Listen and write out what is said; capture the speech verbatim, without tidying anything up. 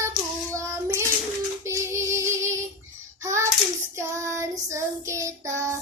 Sebuah mimpi, hapuskan sengketa.